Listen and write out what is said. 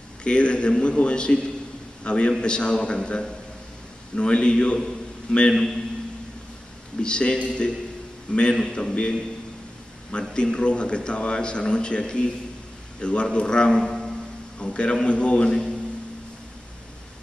Que desde muy jovencito había empezado a cantar. Noel y yo menos, Vicente menos también, Martín Rojas, que estaba esa noche aquí, Eduardo Ramos, aunque eran muy jóvenes.